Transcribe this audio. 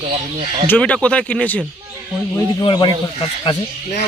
জমিটা কোথায় কিনেছেন? ওইদিকে আমার বাড়ির কাছে।